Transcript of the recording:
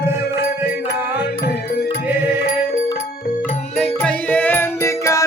நான் வெறுத்தேன். உன்னை கையேந்தி.